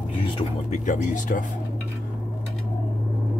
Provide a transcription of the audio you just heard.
Used all my Big W stuff.